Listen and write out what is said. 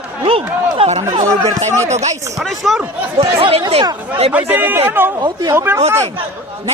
Para mag-overtime nito, guys. Ano yung score? 70. Level 70. Ano? Overtime. OT.